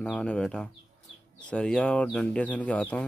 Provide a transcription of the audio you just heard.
खाना बैठा। सरिया और डंडे थे उनके हाथों में।